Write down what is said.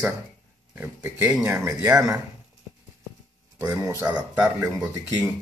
Pequeña, mediana. Podemos adaptarle un botiquín.